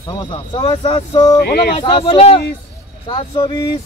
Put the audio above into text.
725, 720, 720.